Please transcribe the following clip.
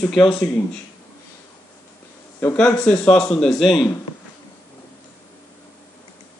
Que é o seguinte. Eu quero que vocês façam um desenho.